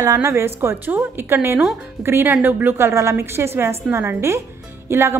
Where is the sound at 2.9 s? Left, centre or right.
Right.